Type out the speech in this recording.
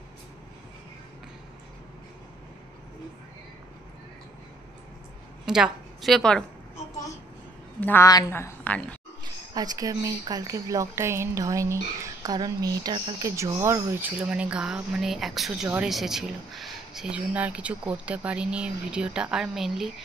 যাও শুয়ে পড়ো। না না আর না। আজকে আমি কালকে ব্লগটা এন্ড হয়নি, কারণ মেয়েটার কালকে জ্বর হয়েছিল, মানে গা মানে 100 জ্বর এসেছিলো, সেই জন্য আর কিছু করতে পারিনি ভিডিওটা। আর মেনলি।